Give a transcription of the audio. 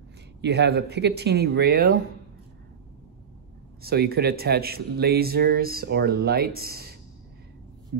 You have a Picatinny rail, so you could attach lasers or lights.